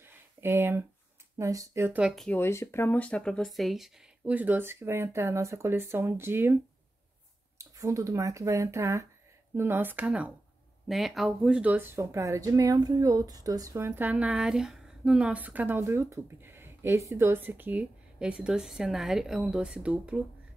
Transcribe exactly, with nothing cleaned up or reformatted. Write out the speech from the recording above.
É, nós, eu tô aqui hoje pra mostrar pra vocês os doces que vai entrar na nossa coleção de fundo do mar, que vai entrar no nosso canal, né? Alguns doces vão pra área de membro e outros doces vão entrar na área no nosso canal do YouTube. Esse doce aqui, esse doce cenário, é um doce duplo.